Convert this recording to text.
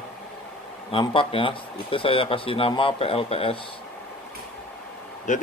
Nampak ya, itu saya kasih nama PLTS. Jadi